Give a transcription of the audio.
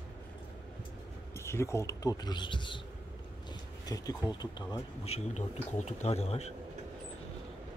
İkili koltukta oturuyoruz biz. Tekli koltuk da var. Bu şekilde dörtlü koltuklar da var.